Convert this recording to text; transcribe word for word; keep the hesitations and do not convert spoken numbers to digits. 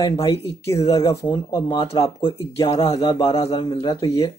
भाई इक्कीस हज़ार का फ़ोन और मात्र आपको ग्यारह हज़ार बारह हज़ार में मिल रहा है, तो ये।